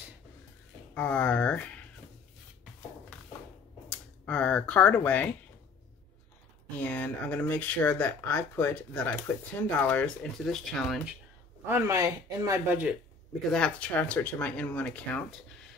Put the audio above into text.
Our card away, and I'm going to make sure that I put $10 into this challenge in my budget, because I have to transfer to my N1 account.